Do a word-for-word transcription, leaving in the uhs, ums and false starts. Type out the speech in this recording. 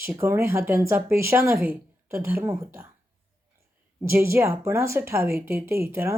शिकवणे हा त्यांचा पेशा नव्हे तर धर्म होता. जे जे आपणास ठावे ते ते इतरांस.